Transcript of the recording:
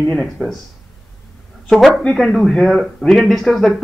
Indian Express. So what we can do here, we can discuss the